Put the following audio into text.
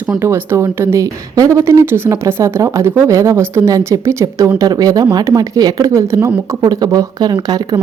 వస్తూ ఉంటుంది. వేదవతిని చూసిన ప్రసాదరావు అదిగో వేద వస్తుంది అని చెప్పి చెప్తూ ఉంటారు. వేద మాటి మాటికి ఎక్కడికి వెళ్తున్నావు, ముక్కు పుడక బహుకరణ కార్యక్రమం.